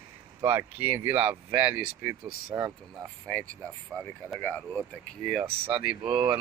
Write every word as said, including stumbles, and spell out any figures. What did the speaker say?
Tô aqui em Vila Velha, Espírito Santo, na frente da fábrica da Garota aqui, ó, só de boa.